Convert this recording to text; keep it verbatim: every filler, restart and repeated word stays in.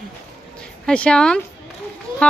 Hasham.